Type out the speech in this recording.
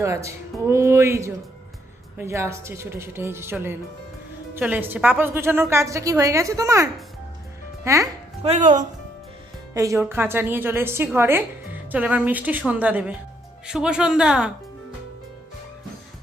আছে ওই যে, ওই যে আসছে ছুটে ছুটে, এই যে চলে এলো, চলে এসছে। পাপোশ গুছানোর কাজটা কি হয়ে গেছে তোমার? হ্যাঁ, কই গো? এই যে ওর খাঁচা নিয়ে চলে এসেছি ঘরে। চলে এবার মিষ্টি সন্ধ্যা দেবে। শুভ সন্ধ্যা।